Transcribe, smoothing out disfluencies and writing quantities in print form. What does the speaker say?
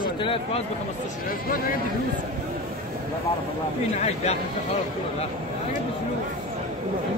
10000 واحد ب 15000، كل واحد على قد فلوسه. في نعاش ده، في خلاص كورة ده، على قد الفلوس.